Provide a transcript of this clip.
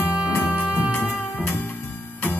(no speech)